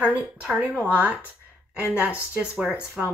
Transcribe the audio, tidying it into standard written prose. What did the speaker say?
Turning white, and that's just where it's foaming.